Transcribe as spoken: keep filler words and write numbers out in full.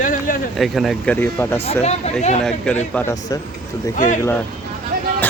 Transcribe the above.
এখানে এক গাড়ি পাট আসছে, এখানে এক গাড়ি পাট আসছে। তো দেখি এগুলা।